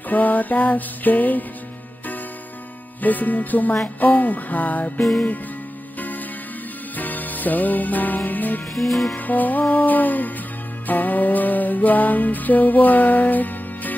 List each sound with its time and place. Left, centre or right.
0.1 s music: left
3.0 s music: left
8.7 s music: centre
9.1 s music: left